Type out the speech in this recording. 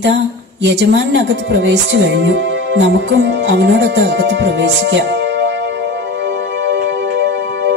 ഇതാ യജമാനനകത്ത് പ്രവേശിച്ചു കഴിഞ്ഞു. നമുക്കും അവനോടൊത്ത് അകത്ത് പ്രവേശിക്കാം.